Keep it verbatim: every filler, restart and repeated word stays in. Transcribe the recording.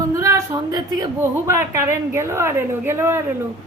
বন্ধুরা, সন্ধ্যের থেকে বহুবার কারেন্ট গেল আর এলো, গেল আর এলো।